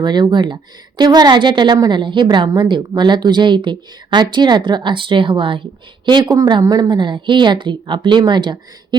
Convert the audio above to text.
दरवाजा उघडला. तेव्हा राजा त्याला म्हणाला, हे ब्राह्मण देव, मला तुझ्या इथे आजची रात्र आश्रय हवा आहे. हे ऐकून ब्राह्मण म्हणाला, हे यात्री, आपले माझ्या.